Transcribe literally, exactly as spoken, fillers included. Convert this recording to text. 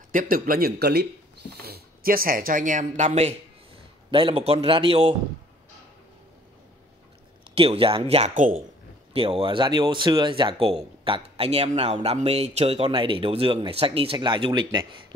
Tiếp tục là những clip chia sẻ cho anh em đam mê. Đây là một con radio kiểu dáng giả cổ, kiểu radio xưa giả cổ. Các anh em nào đam mê chơi con này để đầu giường này, xách đi xách lại du lịch này.